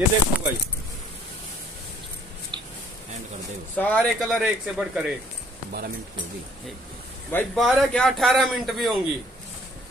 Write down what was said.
ये देखो भाई, एंड कर दे। सारे कलर एक से बढ़कर एक। 12 मिनट की होगी। भाई, 12 क्या 18 मिनट भी होंगी।